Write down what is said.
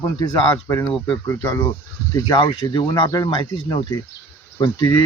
आपण तिचा आजपर्यंत उपयोग करत आलो. तिची औषधी गुण आपल्याला माहितीच नव्हते, पण तिची.